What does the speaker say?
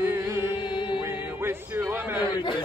We wish you a Merry Christmas.